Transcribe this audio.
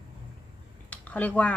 เขาเรียกว่า